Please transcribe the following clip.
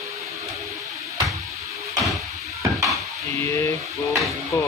ये गोश्त।